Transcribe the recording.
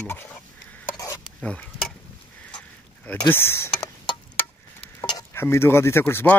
يلا. عدس حميدو غادي تاكل صباع.